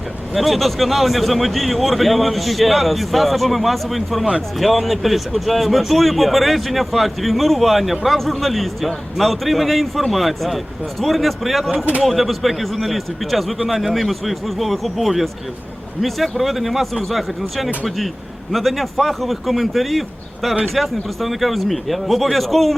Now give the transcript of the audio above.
Про вдосконалення взаємодії органів Я вам ще внутрішніх справ раз із засобами масової інформації. Я вам не перешкоджаю вашій З метою діяльності. попередження фактів ігнорування прав журналістів на отримання інформації, створення сприятливих умов для безпеки журналістів під час виконання ними своїх службових обов'язків, в місцях проведення масових заходів, надзвичайних подій, надання фахових коментарів та роз'яснень представникам ЗМІ Я вам в обов'язковому.